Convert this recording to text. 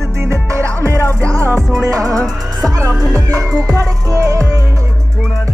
دن تیرا میرا ویاہ سوہنیا، سارا پنڈ دیکھو کھڑ کے۔